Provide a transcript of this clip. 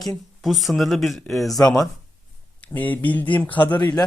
Bu sınırlı bir zaman. Bildiğim kadarıyla.